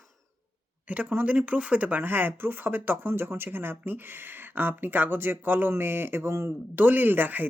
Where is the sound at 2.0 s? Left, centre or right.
Right.